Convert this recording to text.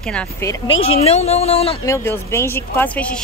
Aqui na feira. Benji, não, não, não, não. Meu Deus, Benji quase fez xixi.